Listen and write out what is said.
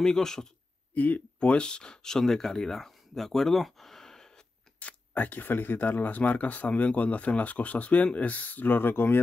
Y pues son de calidad, ¿de acuerdo? Hay que felicitar a las marcas también cuando hacen las cosas bien. Lo recomiendo.